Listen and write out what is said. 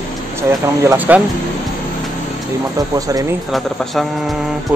Saya akan menjelaskan di motor Pulsar ini telah terpasang full.